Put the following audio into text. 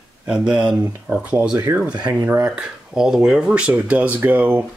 And then our closet here with a hanging rack all the way over. So it does go